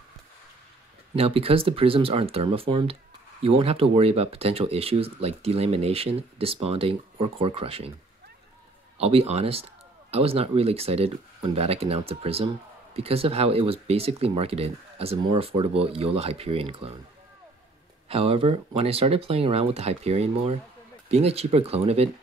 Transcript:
Now, because the prisms aren't thermoformed, you won't have to worry about potential issues like delamination, disbonding, or core crushing. I'll be honest, I was not really excited when Vatic announced the Prism because of how it was basically marketed as a more affordable Yola Hyperion clone. However, when I started playing around with the Hyperion more, being a cheaper clone of it